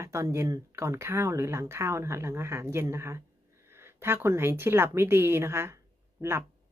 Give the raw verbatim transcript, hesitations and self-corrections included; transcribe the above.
ตอนเย็นก่อนข้าวหรือหลังข้าวนะคะ หลังอาหารเย็นนะคะ ถ้าคนไหนที่หลับไม่ดีนะคะ หลับ